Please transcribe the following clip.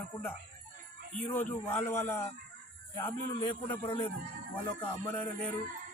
కాకుండా ఈరోజు వాళ్ళ వాళ్ళ ఫ్యామిలీలు లేకుండా పర్వాలేదు, వాళ్ళ ఒక అమ్మ నాన్న లేరు.